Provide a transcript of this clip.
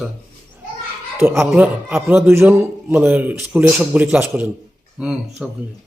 তো আপনারা দুইজন মানে স্কুলে সবগুলি ক্লাস করেন? হুম, সবগুলি।